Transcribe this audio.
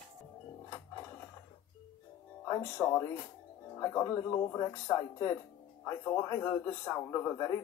I'm sorry. I got a little overexcited. I thought I heard the sound of a very